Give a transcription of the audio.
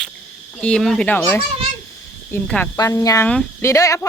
อิ่มพี่น้องเอ้ย อิ่มคักปานหยัง ลีเด้อ เอาพ